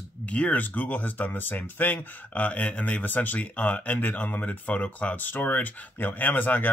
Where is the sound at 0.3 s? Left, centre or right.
Left.